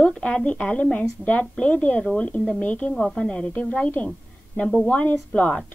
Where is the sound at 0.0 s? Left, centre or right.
Centre.